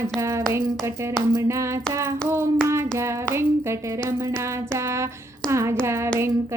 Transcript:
माझ्या व्यंकटरमणाचा, हो माझ्या व्यंकटरमणाचा, माझ्या.